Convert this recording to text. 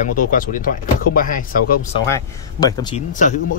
Ô tô qua số điện thoại 032 60 62 789. Sở hữu mẫu.